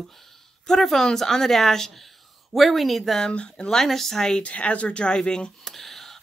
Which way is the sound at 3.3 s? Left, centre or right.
Left.